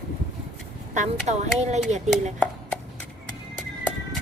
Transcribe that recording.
ตำต่อให้ละเอียดดีเลยค่ะ